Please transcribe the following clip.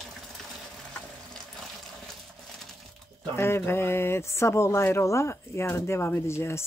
Evet, sabah ola hayrola. Yarın devam edeceğiz.